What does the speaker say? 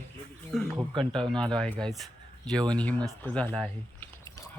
खूप कंटाळून आलो आहे गाईज. जेवणही मस्त झालं आहे.